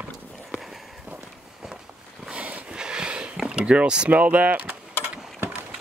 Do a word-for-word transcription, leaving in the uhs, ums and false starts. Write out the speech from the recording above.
You girls smell that?